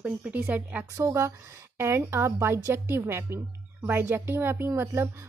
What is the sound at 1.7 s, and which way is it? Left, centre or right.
A woman's voice, right.